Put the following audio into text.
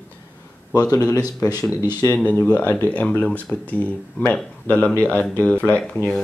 Bawah tu dia tulis special edition dan juga ada emblem seperti map. Dalam dia ada flag punya.